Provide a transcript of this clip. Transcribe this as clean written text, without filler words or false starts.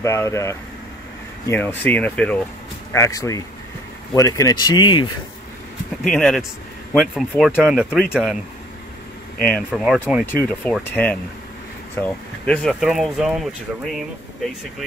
About you know, seeing if it'll actually, what it can achieve, being that it's went from 4 ton to 3 ton and from R22 to 410. So this is a ThermalZone, which is a Rheem, basically.